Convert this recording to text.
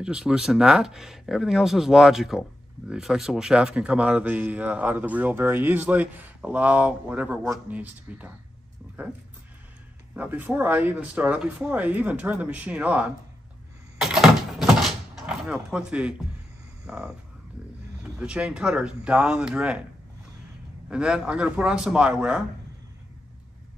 Just loosen that. Everything else is logical. The flexible shaft can come out of the reel very easily, allow whatever work needs to be done. Okay. Now before I even start up, before I even turn the machine on, I'm going to put the chain cutters down the drain. And then I'm going to put on some eyewear.